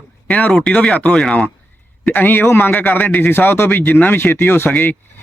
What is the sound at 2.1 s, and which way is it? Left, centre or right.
A man's voice, left.